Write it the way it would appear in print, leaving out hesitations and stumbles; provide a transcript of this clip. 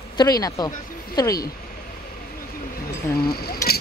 3 na to. 3.